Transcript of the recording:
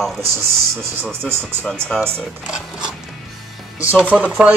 This looks fantastic. So for the price.